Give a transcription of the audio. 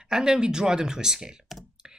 And then we draw them to a scale.